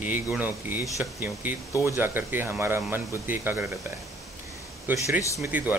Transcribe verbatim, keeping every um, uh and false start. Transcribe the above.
गुणों की, शक्तियों की, तो जाकर के हमारा मन बुद्धि एकाग्र रहता है। तो श्रेष्ठ स्मृति द्वारा।